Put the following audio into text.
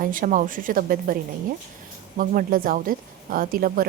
अंशा मावशीची तब्येत बरी नाही आहे, मग म्हटलं जाऊ देत, तिला बरं.